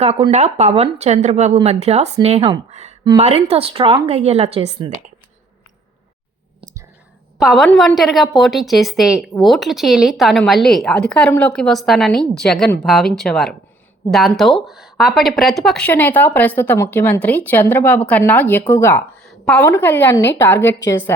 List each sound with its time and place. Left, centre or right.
0.0 s speech: right
7.4 s speech: centre